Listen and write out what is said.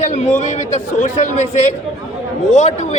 Movie with social message. Vote.